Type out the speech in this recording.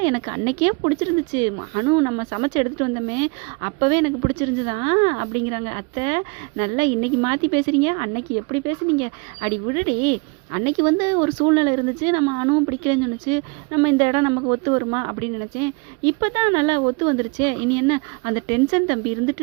எனக்கு அன்னைக்கே பிடிச்சிருந்துச்சு, அனு நம்ம சமைச்சு எடுத்துகிட்டு வந்தோமே அப்போவே எனக்கு பிடிச்சிருந்துதான் அப்படிங்கிறாங்க. அத்தை நல்லா இன்னைக்கு மாற்றி பேசுகிறீங்க, அன்னைக்கு எப்படி பேசுனீங்க? அடி விடுடி, அன்னைக்கு வந்து ஒரு சூழ்நிலை இருந்துச்சு, நம்ம அணுவும் பிடிக்கலன்னு சொன்னிச்சு, நம்ம இந்த இடம் நமக்கு ஒத்து வருமா அப்படின்னு நினச்சேன். இப்போ தான் நல்லா ஒத்து வந்துருச்சே, இனி என்ன அந்த டென்ஷன் தம்பி இருந்துட்டு.